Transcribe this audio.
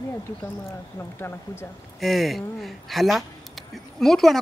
Tu kama kuna mtu anakuja. Hala mtu.